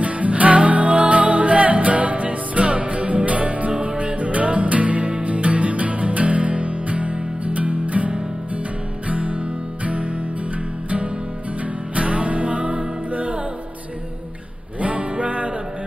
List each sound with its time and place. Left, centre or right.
0.0 s music: right
9.1 s music: right
11.9 s music: right
14.8 s music: right